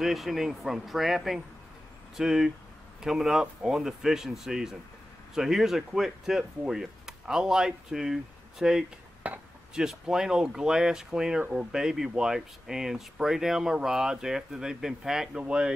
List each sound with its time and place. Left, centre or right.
0.0 s speech: centre
9.2 s speech: right
9.8 s speech: centre